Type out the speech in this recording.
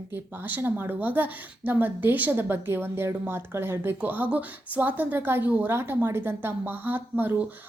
ಭಾಷಣ ಮಾಡುವಾಗ ನಮ್ಮ ದೇಶದ ಬಗ್ಗೆ ಒಂದೆರಡು ಮಾತುಗಳು ಹೇಳಬೇಕು. ಹಾಗೂ ಸ್ವಾತಂತ್ರ್ಯಕ್ಕಾಗಿ ಹೋರಾಟ ಮಾಡಿದಂಥ ಮಹಾತ್ಮರು.